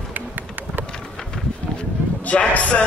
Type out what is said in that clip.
Jackson.